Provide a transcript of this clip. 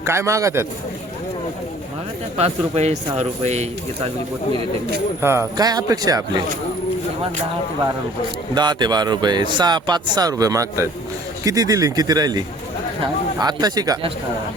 काय मागा त्यात? मला त्या 5 रुपये, 6 रुपये इतकी चांगली कोथमीर येते. हा, काय अपेक्षा आहे आपली? किमान 10 ते 12 रुपये. 10 ते 12 रुपये. 6, 5-6 रुपये मागतायत. किती दिली, किती राहिली आत्ताशी का? जास्त.